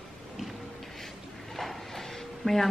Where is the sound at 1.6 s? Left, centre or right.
Centre.